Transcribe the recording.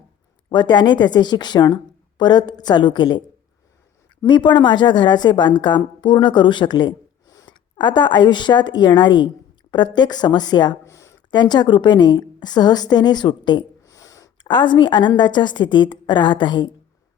व त्याने त्याचे शिक्षण परत चालू केले. मी पण माझ्या घराचे बांधकाम पूर्ण करू शकले. आता आयुष्यात येणारी प्रत्येक समस्या त्यांच्या कृपेने सहजतेने सुटते. आज मी आनंदाच्या स्थितीत राहत आहे.